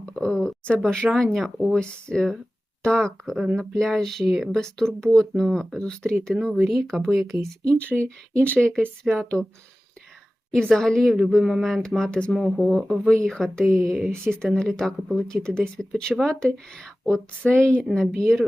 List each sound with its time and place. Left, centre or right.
0.0 s a sound: centre
0.7 s a woman's voice: centre
6.3 s speech: centre
7.6 s a woman's voice: left
9.0 s speech: centre
10.5 s a woman's voice: centre
12.3 s speech: centre
13.1 s a woman's voice: centre